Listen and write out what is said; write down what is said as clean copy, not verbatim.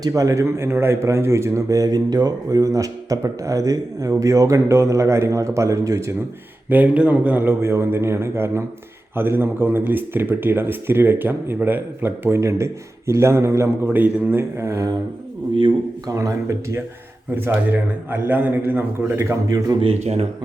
പലരും എന്നോട് അഭിപ്രായം ചോദിച്ചിരുന്നു. ബേ വിൻഡോ ഒരു നഷ്ടപ്പെട്ട, അതായത് ഉപയോഗം ഉണ്ടോ എന്നുള്ള കാര്യങ്ങളൊക്കെ പലരും ചോദിച്ചിരുന്നു. ബേ വിൻഡോ നമുക്ക് നല്ല ഉപയോഗം തന്നെയാണ്. കാരണം അതിൽ നമുക്ക് ഒന്നുകിൽ ഇസ്തിരിപ്പെട്ടി ഇടാം, ഇസ്തിരി വയ്ക്കാം. ഇവിടെ പ്ലഗ് പോയിന്റ് ഉണ്ട്. ഇല്ലാന്നുണ്ടെങ്കിൽ നമുക്കിവിടെ ഇരുന്ന് വ്യൂ കാണാൻ പറ്റിയ ഒരു സാഹചര്യമാണ്. അല്ലാന്നുണ്ടെങ്കിൽ നമുക്കിവിടെ ഒരു കമ്പ്യൂട്ടർ ഉപയോഗിക്കാനോ.